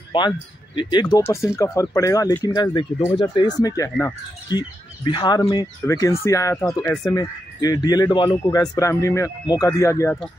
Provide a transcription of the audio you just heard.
1-2% का फ़र्क पड़ेगा। लेकिन गाइस देखिए 2023 में क्या है ना कि बिहार में वैकेंसी आया था, तो ऐसे में डीएलएड वालों को गाइस प्राइमरी में मौका दिया गया था।